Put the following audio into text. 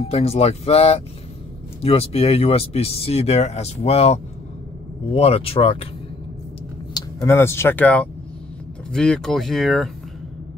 Things like that. USB-A, USB-C there as well. What a truck. And then let's check out the vehicle here.